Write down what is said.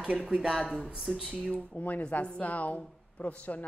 Aquele cuidado sutil, Humanização, profissional.